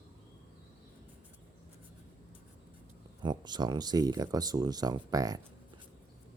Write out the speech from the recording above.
624 แล้วก็ 028